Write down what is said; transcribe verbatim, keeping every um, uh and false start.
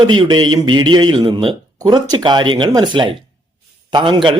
യുടെയും വീഡിയോയിൽ നിന്ന് കുറച്ച് കാര്യങ്ങൾ മനസ്സിലായി. താങ്കൾ.